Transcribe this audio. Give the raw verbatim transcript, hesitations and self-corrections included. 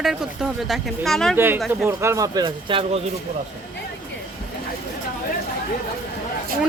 Order করতে হবে। দেখেন কালারগুলো দেখেন, বোরকার মাপের আছে, চার গজের উপর আছে।